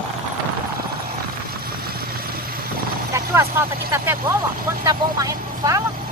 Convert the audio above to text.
Aqui o asfalto aqui tá até bom, ó. Quando tá bom, o marrento não fala.